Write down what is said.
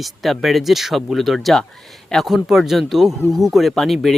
তিস্তা ব্যারেজের সবগুলো দরজা। এখন পর্যন্ত হু হু করে পানি বেড়ে।